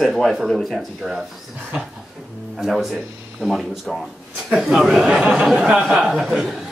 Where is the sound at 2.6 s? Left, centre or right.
Centre.